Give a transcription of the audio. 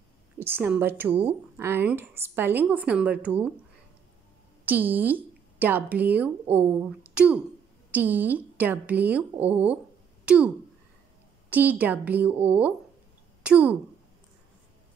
It's number 2, and spelling of number 2, T W O 2, T W O 2, T W O 2.